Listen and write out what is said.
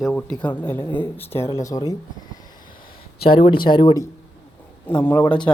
ഊട്ടിക്കാണ്, സ്റ്റെയറല്ല, sorry, ചാരുപടി. നമ്മളവിടെ.